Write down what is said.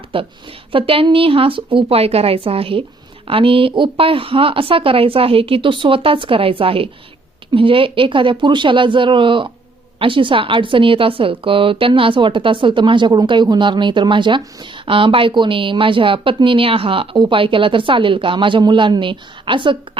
वाटतं, तर त्यांनी हा उपाय करायचा आहे. आणि उपाय हा असा करायचा आहे की तो स्वतःच करायचा आहे. म्हणजे एखाद्या पुरुषाला जर अशी अडचण येत असेल, त्यांना असं वाटत असेल तर माझ्याकडून काही होणार नाही, तर माझ्या बायकोने, माझ्या पत्नीने हा उपाय केला तर चालेल का, माझ्या मुलांनी, असं.